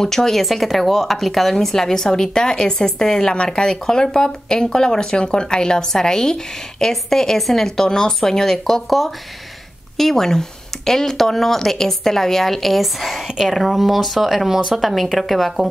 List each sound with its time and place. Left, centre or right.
0.0 s a woman's voice: centre